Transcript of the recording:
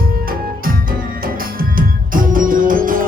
(no speech)